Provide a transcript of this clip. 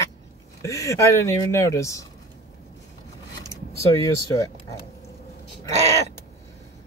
I didn't even notice. So used to it.